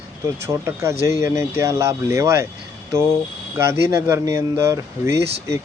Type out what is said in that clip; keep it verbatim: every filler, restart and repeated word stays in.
તો છ ટકા જઈ અને ત્યાં લાભ લેવાય. તો ગાંધીનગરની અંદર વીસ.